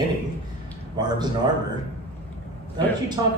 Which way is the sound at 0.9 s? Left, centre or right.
Centre.